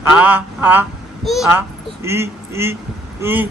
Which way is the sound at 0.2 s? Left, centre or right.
Centre.